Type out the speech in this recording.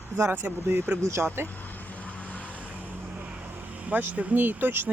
Зараз я буду її приближати. Бачите, в ній точно.